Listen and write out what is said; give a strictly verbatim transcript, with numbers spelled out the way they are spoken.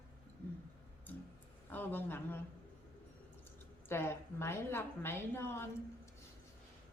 อืม เอาเบิ่งหนังเลย แต่ไม่หลับไม่นอน